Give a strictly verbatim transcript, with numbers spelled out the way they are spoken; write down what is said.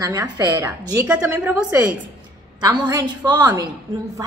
Na minha fera. Dica também pra vocês. Tá morrendo de fome? Não vai.